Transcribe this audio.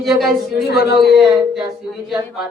जे काही सीडी बनवली आहे त्या सीडीच्या.